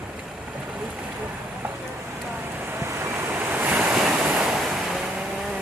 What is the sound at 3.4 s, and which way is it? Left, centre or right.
Waves, right.